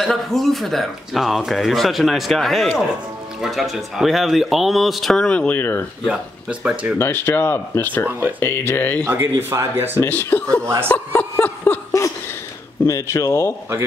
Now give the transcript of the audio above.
Setting up Hulu for them. Oh, okay. You're such a nice guy. Hey. Want to touch it? It's hot. We have the almost tournament leader. Yeah, missed by 2. Nice job, Mr. AJ. I'll give you 5 guesses Mitchell. For the last. Mitchell. I'll give